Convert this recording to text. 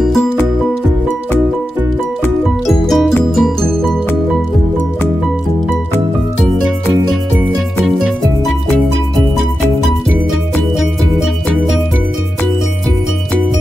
(no speech)